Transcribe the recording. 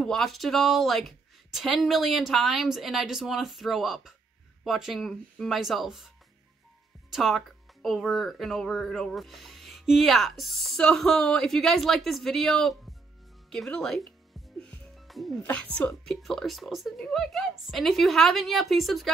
Watched it all like 10 million times and I just want to throw up watching myself talk over and over and over. Yeah, so if you guys like this video, give it a like. That's what people are supposed to do, I guess. And if you haven't yet, please subscribe.